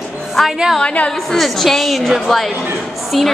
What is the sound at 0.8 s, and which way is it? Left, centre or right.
Speech, left.